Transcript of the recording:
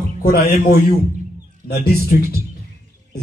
Kukora MOU na district.